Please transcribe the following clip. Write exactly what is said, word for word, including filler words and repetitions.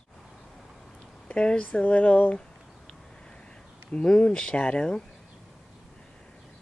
There's a little moon shadow.